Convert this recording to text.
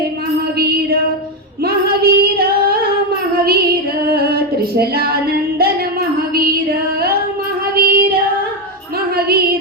Mahavir Mahavir Mahavir, त्रिशलानंदन Mahavir Mahavir Mahavir.